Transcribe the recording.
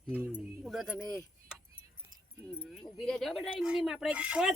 ઉડો તમે. ઊભી રહેજો બેટા, એમની આપણે.